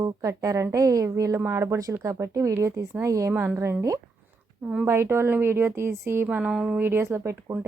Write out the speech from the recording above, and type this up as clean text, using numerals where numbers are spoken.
కట్టారంటే వీళ్ళు మాడపడుచులు కాబట్టి వీడియో తీసినా ఏమనరండి. బయట వాళ్ళని వీడియో తీసి మనం వీడియోస్లో పెట్టుకుంటే.